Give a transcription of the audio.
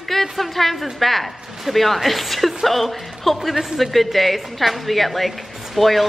Good, sometimes it's bad, to be honest. So hopefully this is a good day. Sometimes we get like spoiled.